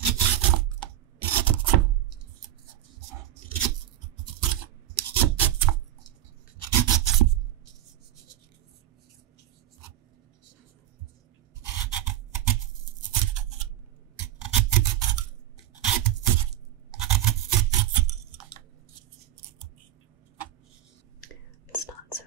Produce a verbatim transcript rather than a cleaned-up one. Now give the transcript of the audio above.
It's not so